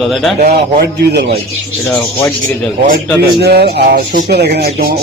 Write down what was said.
দাদা এটা? এটা হোয়াইট গ্রিজেল ভাই। এটা white grizzle. White grizzle, আর চোখটা দেখেন একদম।